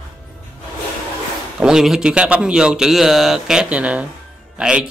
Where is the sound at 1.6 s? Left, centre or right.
Centre.